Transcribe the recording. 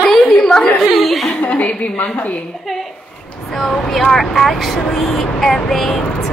Baby monkey. Baby monkey. So we are actually heading to